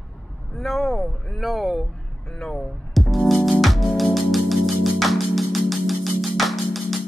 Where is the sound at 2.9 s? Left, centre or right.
Centre.